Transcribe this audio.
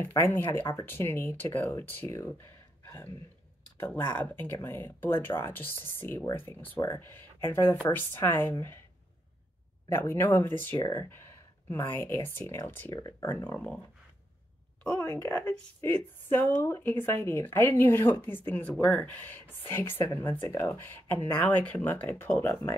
I finally had the opportunity to go to the lab and get my blood draw just to see where things were. And for the first time that we know of this year, my AST and ALT are normal. Oh my gosh, it's so exciting. I didn't even know what these things were 6-7 months ago. And now I can look, I pulled up my